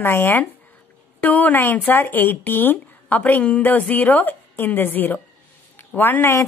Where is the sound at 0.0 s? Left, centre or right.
Left.